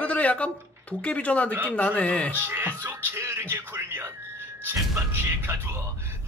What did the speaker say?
그대로 약간 도깨비 전화 느낌 나네. 계속 게으르게 굴면 쳇바퀴에 가두어.